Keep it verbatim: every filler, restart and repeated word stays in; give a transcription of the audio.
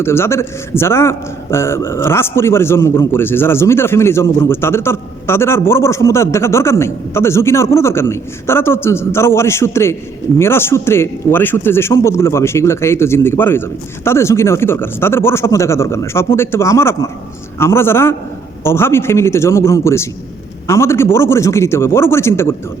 হবে। যাদের যারা রাজ পরিবারে জন্মগ্রহণ করেছে, যারা জমিদার ফ্যামিলি জন্মগ্রহণ করেছে, তাদের তো আর তাদের আর বড় বড় স্বপ্ন দেখার দরকার নেই, তাদের ঝুঁকি নেওয়ার কোনো দরকার নেই। তারা তো তারা ওয়ারিশ সূত্রে, মেরাজ সূত্রে, ওয়ারিশ সূত্রে যে সম্পদগুলো পাবে সেগুলো খাইয়েই তো জিন্দিগি পার হয়ে যাবে। তাদের ঝুঁকি নেওয়ার কি দরকার? তাদের বড় স্বপ্ন দেখা দরকার নেই। স্বপ্ন দেখতে হবে আমার আপনার। আমরা যারা অভাবী ফ্যামিলিতে জন্মগ্রহণ করেছি, আমাদেরকে বড় করে ঝুঁকি নিতে হবে, বড় করে চিন্তা করতে হবে।